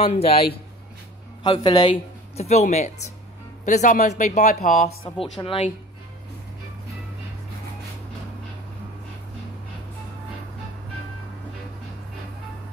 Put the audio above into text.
Monday, hopefully, to film it. But it's almost be bypassed, unfortunately.